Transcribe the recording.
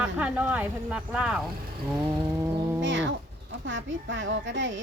มักฮานอยเพิ่นมักลาว โอ้ แม่เอาผ้าปิดปากออกก็ได้